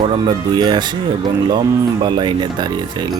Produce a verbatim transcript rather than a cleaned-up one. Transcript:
পর আমরা দুইয়ে আসি এবং লম্বা লাইনে দাঁড়িয়ে যাই।